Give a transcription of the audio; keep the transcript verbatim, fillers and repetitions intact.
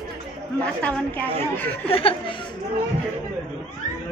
माता बन के आ गया।